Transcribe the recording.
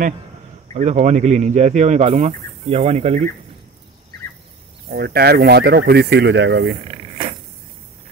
अभी तो हवा निकली नहीं, जैसे ही हवा निकालूंगा ये हवा निकल गई और टायर घुमाते रहो, खुद ही सील हो जाएगा अभी।